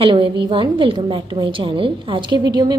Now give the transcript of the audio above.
Hello everyone, welcome back to my channel. आज के video में